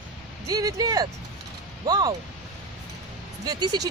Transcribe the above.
9 лет! Вау! С 2000.